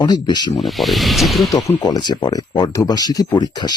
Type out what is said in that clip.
অনেক বেশি মনে পড়ে। চিত্রা তখন কলেজে পড়ে, অর্ধবার্ষিকী পরীক্ষা।